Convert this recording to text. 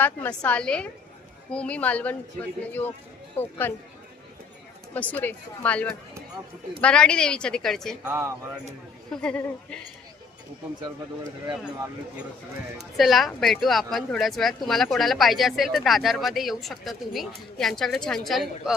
मसाले भूमी मालवण, यो कोकण मसुरे मालवण भराडी देवीच्या तिकडचे. हा, मराठी कोकम सरबत वगैरे सगळे आपले मालवणी पोरं सगळे आहेत. चला, भेटू आपण थोड्याच वेळात. तुम्हाला कोणाला पाहिजे असेल तर दादरमध्ये येऊ शकता तुम्ही. यांच्याकडे छान छान.